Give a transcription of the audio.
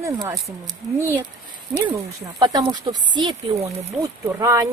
На зиму? Нет, не нужно, потому что все пионы, будь то ранние,